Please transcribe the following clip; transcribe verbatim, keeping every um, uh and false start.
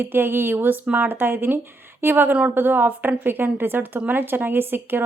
ರೀತಿಯಾಗಿ ಯೂಸ್ ಮಾಡ್ತಾ ಇದ್ದೀನಿ. ಇವಾಗ ನೋಡ್ಬೋದು, ಆಫ್ಟರ್ ಫಿಕನ್ ರಿಸಲ್ಟ್ ತುಂಬಾ ಚೆನ್ನಾಗಿ ಸಿಕ್ಕಿರೋ.